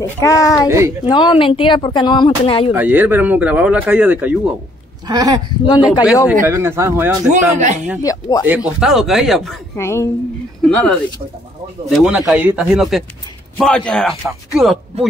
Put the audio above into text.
Se cae. No, mentira, porque no vamos a tener ayuda. Ayer hubiéramos grabado la caída de Cayuga. ¿Dónde cayó? Cayó en el Zanjo, allá donde estábamos. El costado caía, pues. Nada de una caidita, sino que vaya hasta aquí.